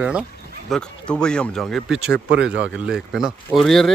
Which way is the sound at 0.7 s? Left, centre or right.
Centre.